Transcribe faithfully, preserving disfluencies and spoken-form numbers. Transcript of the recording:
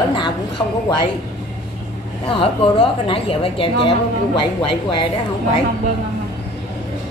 Nào cũng không có quậy. Nó hỏi cô đó cái nãy giờ bà chèo chèo quậy quậy què đó không quậy. Không bơ ngon không?